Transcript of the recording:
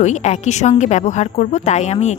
একই সঙ্গে ব্যবহার করব, তাই আমি।